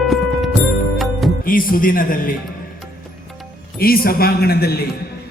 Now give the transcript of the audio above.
ಈ ಸುದಿನದಲ್ಲಿ, ಈ ಸಭಾಂಗಣದಲ್ಲಿ.